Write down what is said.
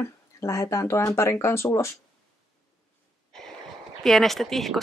Lähdetään tuon ämpärin kanssa ulos. Pienestä.